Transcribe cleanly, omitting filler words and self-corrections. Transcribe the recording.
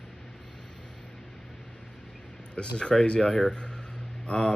This is crazy out here.